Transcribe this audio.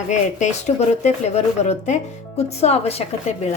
ಹಾಗೆ ಟೇಸ್ಟು ಬರುತ್ತೆ, ಫ್ಲೇವರು ಬರುತ್ತೆ, ಕುದಿಸೋ ಅವಶ್ಯಕತೆ ಬೀಳ.